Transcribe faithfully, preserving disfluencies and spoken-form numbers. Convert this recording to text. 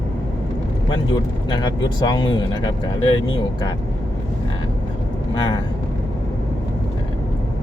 วันหยุดนะครับหยุดสองมือนะครับก็เลยมีโอกาส อ่า มา